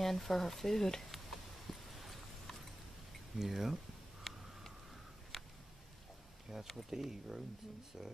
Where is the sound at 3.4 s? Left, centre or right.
Centre.